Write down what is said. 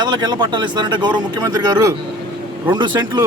పేదలకు ఇళ్ల పట్టాలు ఇస్తారంటే గౌరవ ముఖ్యమంత్రి గారు 2 సెంట్లు.